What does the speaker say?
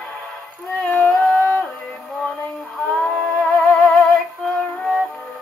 The early morning hike, the